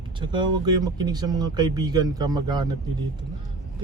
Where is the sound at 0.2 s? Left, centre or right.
Centre.